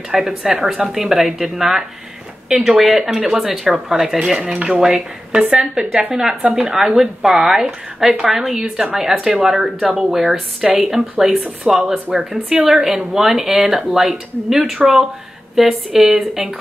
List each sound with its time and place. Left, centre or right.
0.1 s speech: centre